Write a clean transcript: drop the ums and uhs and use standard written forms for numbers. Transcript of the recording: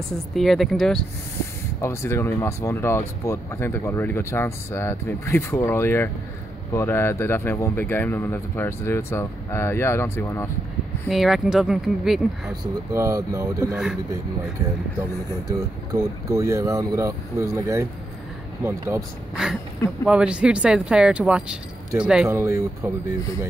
This is the year they can do it. Obviously they're going to be massive underdogs, but I think they've got a really good chance. They've been pretty poor all year, but they definitely have one big game in them and they have the players to do it. So yeah, I don't see why not. You reckon Dublin can be beaten? Absolutely. Well, no, they're not going to be beaten. Like Dublin are going to do it. Go a year round without losing a game. Come on, the Dubs. Who'd you say the player to watch today? Dermot Connolly would probably be the main.